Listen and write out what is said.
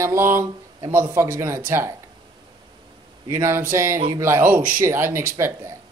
long, and motherfucker's gonna attack. You know what I'm saying? And you be like, oh shit, I didn't expect that.